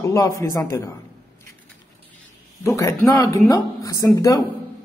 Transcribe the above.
الله في les intégrales. Donc عندنا قلنا خاصنا نبداو.